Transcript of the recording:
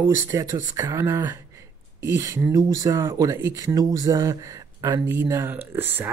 Aus der Toskana, Ichnusa oder Ichnusa Anina.